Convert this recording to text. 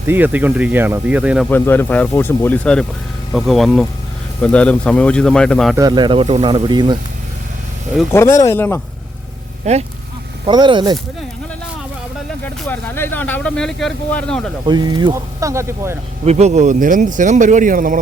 തീ കത്തിക്കൊണ്ടിരിക്കുകയാണ്. തീ കത്തിക്കപ്പോൾ എന്തായാലും ഫയർഫോഴ്സും പോലീസുകാരും ഒക്കെ വന്നു. അപ്പോൾ എന്തായാലും സമയോചിതമായിട്ട് നാട്ടുകാരെല്ലാം ഇടപെട്ടുകൊണ്ടാണ് പിടിയുന്നത്. കുറേ നേരമല്ലേ അണ്ണാ? കുറേ നേരമല്ലേ? പിന്നെ ഞങ്ങളെല്ലാം അവിടെ എല്ലാം കെടുത്തുമായിരുന്നു. അല്ല, ഇതാണ്ട് അവിടെ മേളിൽ കയറി പോവായിരുന്നുണ്ടല്ലോ. അയ്യോ, മൊത്തം കത്തി പോയനോ. ഇപ്പോൾ സ്ഥിരം പരിപാടിയാണ് നമ്മുടെ.